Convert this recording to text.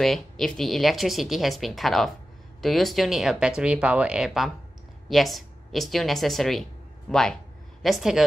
If the electricity has been cut off, do you still need a battery powered air pump? Yes, it's still necessary. Why? Let's take a